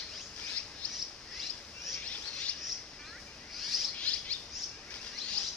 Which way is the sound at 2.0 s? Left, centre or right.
Left.